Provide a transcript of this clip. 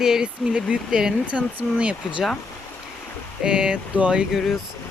Diğer ismiyle Büyükdere'nin tanıtımını yapacağım. Doğayı görüyorsunuz.